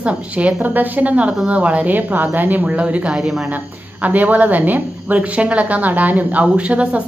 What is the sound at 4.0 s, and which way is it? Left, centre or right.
A woman's voice, right.